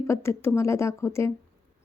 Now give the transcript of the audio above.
पद्धत तुम्हाला दाखवते.